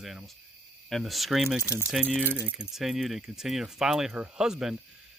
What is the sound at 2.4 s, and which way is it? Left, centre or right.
Speech, right.